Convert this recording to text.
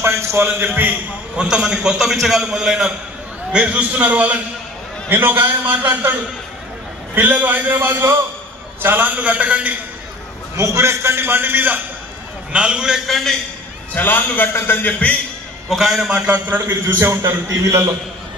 సంపాదించుకోవాలని చెప్పి కొంతమంది కొత్త బిచ్చగాళ్ళు మొదలైనారు. మీరు చూస్తున్నారు వాళ్ళని. నిన్న ఒక ఆయన మాట్లాడతాడు, పిల్లలు హైదరాబాద్ లో చలాన్లు కట్టకండి, ముగ్గురు ఎక్కండి బండి మీద, నలుగురు ఎక్కండి, చలాన్లు కట్టద్దని చెప్పి ఒక ఆయన మాట్లాడుతున్నాడు. మీరు చూసే ఉంటారు టీవీలలో.